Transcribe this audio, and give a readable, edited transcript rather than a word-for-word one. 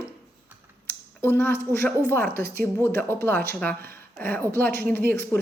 У нас уже у вартості буде оплачені дві екскурсії.